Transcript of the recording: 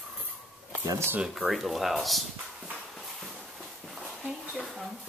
Yeah, this is a great little house. Can I use your phone?